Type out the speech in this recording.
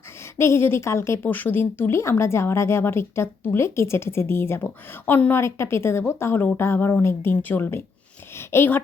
দেখি যদি কালকে পরশু দিন তুলি, আমরা যাওয়ার আগে আবার একটা তুলে কেচে টেচে দিয়ে যাব, অন্য আরেকটা পেতে দেবো, তাহলে ওটা আবার অনেক দিন চলবে। এই ঘর।